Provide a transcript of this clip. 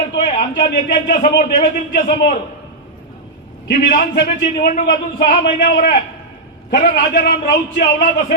करतोय आमच्या नेत्यांच्या समोर, देवेंद्रच्या समोर, की विधानसभेची निवडणूक अजून 6 महिन्यावर आहे. खरं राजाराम राऊतची अवलाद असेल.